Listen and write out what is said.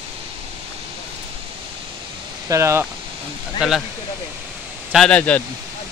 Pero tala. Sada jud.